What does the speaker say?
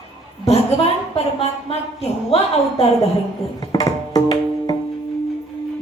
भगवान परमात्मा केव्हा अवतार धारण करतो?